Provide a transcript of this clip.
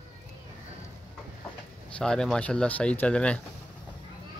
सारे माशाल्लाह सही चल रहे हैं।